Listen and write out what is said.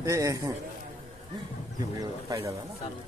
ए, के भयो, फाइदा होला।